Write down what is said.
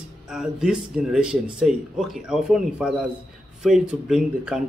This generation say, okay, our founding fathers failed to bring the country.